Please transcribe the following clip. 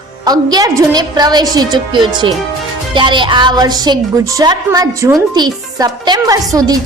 11 જૂને પ્રવેશી ચૂક્યું છે, ત્યારે આ વર્ષે ગુજરાતમાં જૂનથી સપ્ટેમ્બર સુધી.